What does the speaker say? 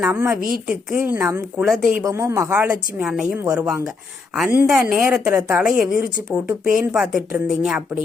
நம்ம வீட்டுக்கு நம் குலதெய்வமும் மகாலட்சுமி அன்னையும் வருவாங்க. அந்த நேரத்தில் தலையை விரித்து போட்டு பேன் பார்த்துட்டு இருந்தீங்க.